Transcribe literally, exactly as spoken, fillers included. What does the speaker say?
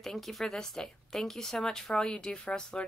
Thank you for this day. Thank you so much for all you do for us, Lord.